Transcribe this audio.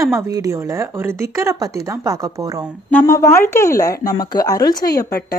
நம்ம வீடியோல ஒரு திக்கரை பத்தி தான் பார்க்க போறோம். நம்ம வாழ்க்கையில நமக்கு அருள் செய்யப்பட்ட